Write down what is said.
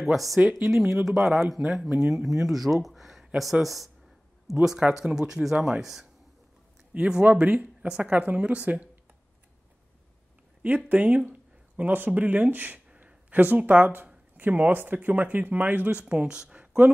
A C e elimino do baralho, né? Elimino do jogo essas duas cartas que eu não vou utilizar mais. E vou abrir essa carta número C. E tenho o nosso brilhante resultado, que mostra que eu marquei mais 2 pontos. Quando